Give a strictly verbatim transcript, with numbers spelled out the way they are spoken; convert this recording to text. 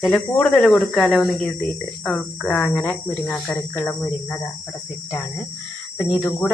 വില കൂടുതൽ കൊടുക്കാമല്ലോ എന്ന് കരുതിയിട്ട് അവൾക്ക് അങ്ങനെ മുരിങ്ങാക്കറിക്കുള്ള മുരിങ്ങ ദാ അവിടെ സെറ്റാണ്. അപ്പം ഇനി ഇതും കൂടെ.